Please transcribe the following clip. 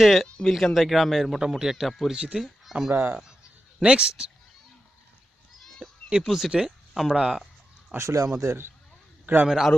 বিলকান্দা গ্রামের মোটামুটি একটা পরিচিতি। আমরা নেক্সট এপিসোডে আমরা আসলে আমাদের গ্রামের আরও।